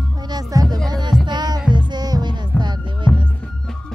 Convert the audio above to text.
Buenas tardes, buenas tardes, buenas tardes, buenas tardes.